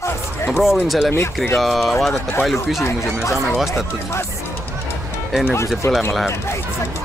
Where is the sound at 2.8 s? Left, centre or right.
Left.